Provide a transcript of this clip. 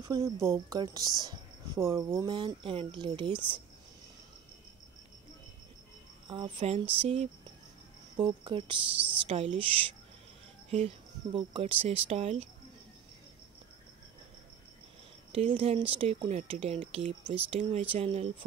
Beautiful bob cuts for women and ladies. A fancy bob cuts, stylish hair bob cuts hairstyle. Till then, stay connected and keep visiting my channel.